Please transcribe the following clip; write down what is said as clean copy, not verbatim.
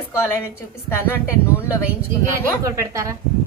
చేసుకోవాలని చూపిస్తాను. అంటే నూనెలో వేయించుకున్నాము. పెడతారా?